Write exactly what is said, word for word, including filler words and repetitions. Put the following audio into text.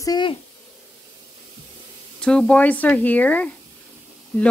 See? Two boys are here.